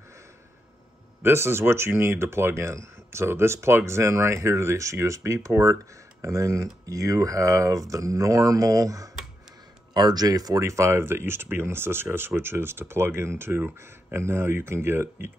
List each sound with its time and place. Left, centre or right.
1.2 s speech: right
9.9 s speech: right
10.6 s speech: right